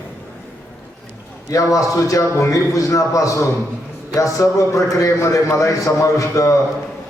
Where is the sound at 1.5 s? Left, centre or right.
Left.